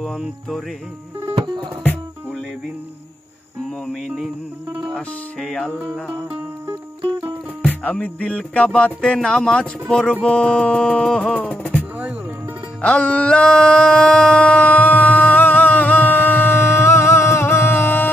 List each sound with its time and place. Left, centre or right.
3.8 s music: centre
7.6 s music: centre
12.8 s a sound: centre